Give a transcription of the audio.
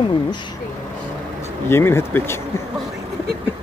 Muymuş? Yemin et peki.